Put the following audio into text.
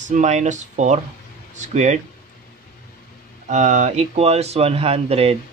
Minus 4 squared equals 100.